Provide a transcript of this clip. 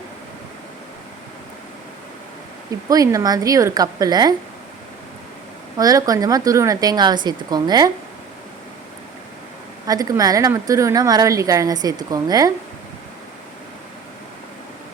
இப்போ இந்த மாதிரி ஒரு கப்பில் முதல்ல கொஞ்சமாக துருவின தேங்காவை சேர்த்துக்கோங்க. அதுக்கு மேலே நம்ம துருவின மரவள்ளி கிழங்கை சேர்த்துக்கோங்க.